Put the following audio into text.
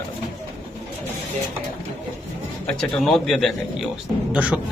আচ্ছা, একটা নদ দিয়ে দেখায় কি অবস্থা। দর্শক।